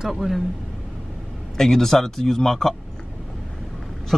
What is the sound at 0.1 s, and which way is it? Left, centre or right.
Speech, centre.